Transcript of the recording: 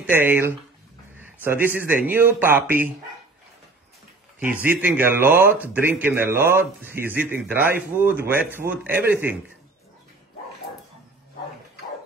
Tail. So this is the new puppy. He's eating a lot, drinking a lot. He's eating dry food, wet food, everything.